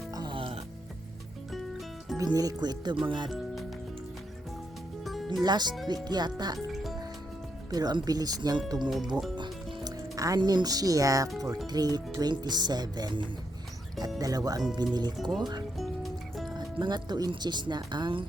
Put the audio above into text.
Binili ko ito mga last week yata. Pero ang bilis niyang tumubo. Anim siya for 327. At dalawa ang binili ko. At mga 2 inches na ang